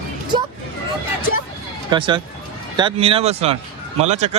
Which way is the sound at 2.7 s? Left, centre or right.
Centre.